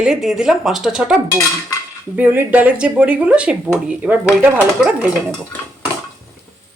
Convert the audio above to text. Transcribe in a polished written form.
তেলে দিয়ে দিলাম 5টা 6টা বড়ি, বিউলির ডালের যে বড়িগুলো সেই বড়ি। এবার বড়িটা ভালো করে ভেজে নেব।